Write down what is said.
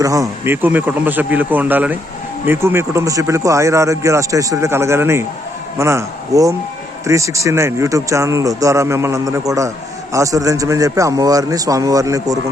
అనుగ్రహం మీకు మీ కుటుంబ సభ్యులకు ఉండాలని, మీకు మీ కుటుంబ సభ్యులకు ఆయురారోగ్యాలు అష్టైశ్వర్యాలు కలగాలని మన ఓం 369 యూట్యూబ్ ఛానల్ ద్వారా మిమ్మల్ని అందరినీ కూడా ఆశీర్వదించమని చెప్పి అమ్మవారిని స్వామివారిని కోరుకుంటున్నాం.